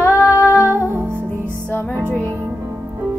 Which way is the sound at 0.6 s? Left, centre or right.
Right.